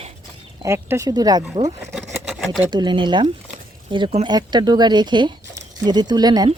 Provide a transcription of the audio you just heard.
একটা শুধু রাখবো, এটা তুলে নিলাম। এরকম একটা ডোগা রেখে যদি তুলে নেন।